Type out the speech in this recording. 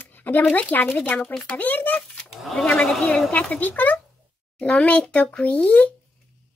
Abbiamo due chiavi, vediamo questa verde. Proviamo ad aprire il lucchetto piccolo. Lo metto qui.